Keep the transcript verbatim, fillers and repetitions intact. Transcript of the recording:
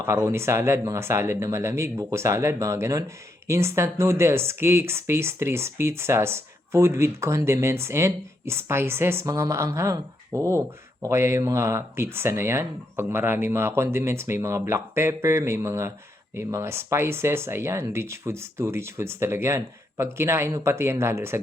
Macaroni salad, mga salad na malamig, buko salad, mga ganon. Instant noodles, cakes, pastries, pizzas, food with condiments and spices, mga maanghang. Oo. O kaya yung mga pizza na yan, pag marami mga condiments, may mga black pepper, may mga may mga spices, ayan, rich foods to rich foods talaga yan. Pag kinain mo pati yan lalo sa